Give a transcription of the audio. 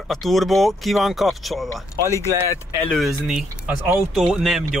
A turbó ki van kapcsolva. Alig lehet előzni. Az autó nem gyors.